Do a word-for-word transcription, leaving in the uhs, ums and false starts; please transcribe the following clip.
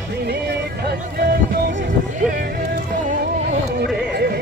신이 탄장동 그 물에.